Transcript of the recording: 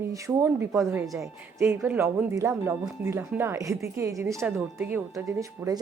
ভীষণ বিপদ হয়ে যায় যে এইবার লবণ দিলাম, লবণ দিলাম না, এদিকে এই জিনিসটা ধরতে গিয়ে ওটা জিনিস পড়ে।